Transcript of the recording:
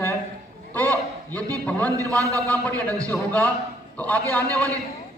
है। तो यदि भवन निर्माण का काम बढ़िया ढंग से होगा तो आगे आने वाली।